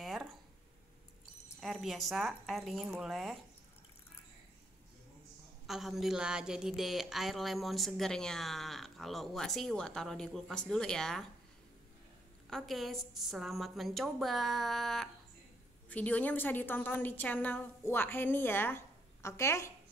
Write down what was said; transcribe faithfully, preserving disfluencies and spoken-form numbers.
Air, air biasa, air dingin boleh. Alhamdulillah jadi deh air lemon segernya. Kalau Uak sih Uak taruh di kulkas dulu ya. Oke, selamat mencoba. Videonya bisa ditonton di channel Uak Heni ya. Oke.